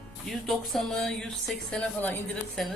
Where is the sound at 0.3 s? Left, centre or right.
Centre.